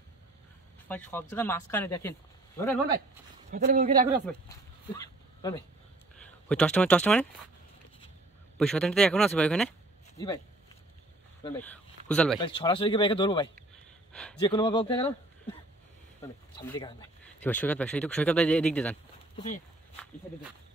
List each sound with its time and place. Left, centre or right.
0.8 s speech: centre
3.4 s speech: right
4.3 s a sound: centre
6.5 s speech: centre
8.5 s speech: centre
11.4 s speech: centre
12.4 s speech: centre
16.2 s speech: centre